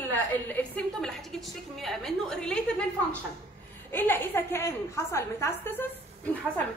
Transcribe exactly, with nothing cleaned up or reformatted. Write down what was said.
ال symptom اللي هتيجي تشتكي منه related لل function، الا إذا كان حصل metastasis، حصل.